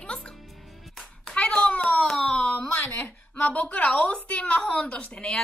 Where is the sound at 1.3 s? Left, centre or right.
Left.